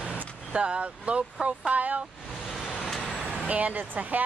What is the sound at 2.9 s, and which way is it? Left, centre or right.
Vehicle, centre.